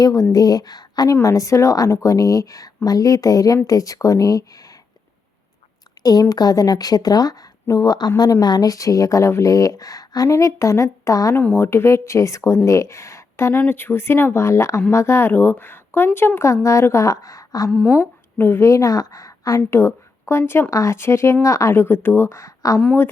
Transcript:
ఉంది అని మనసులో అనుకొని మళ్ళీ ధైర్యం తెచ్చుకొని, ఏం కాదు నక్షత్ర, నువ్వు అమ్మని మేనేజ్ చేయగలవులే అని తను తాను మోటివేట్ చేసుకుంది. తనను చూసిన వాళ్ళ అమ్మగారు కొంచెం కంగారుగా, అమ్ము నువ్వేనా అంటూ కొంచెం ఆశ్చర్యంగా అడుగుతూ అమ్ము.